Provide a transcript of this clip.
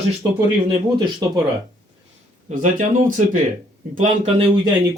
Штопорів не буде, штопора. Затягнув цепи, планка не уйде нікуди.